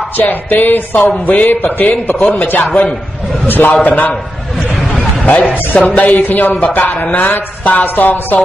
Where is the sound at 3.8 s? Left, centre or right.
Left.